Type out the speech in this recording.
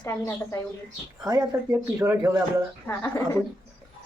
Stamina कसा एवढी? आहे आता ते ईश्वराने ठेवलं आपल्याला. आपण.